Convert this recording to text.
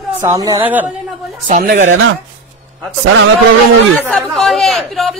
सामने है ना घर, सामने घर है ना सर, हमें प्रॉब्लम होगी। सबको है प्रॉब्लम।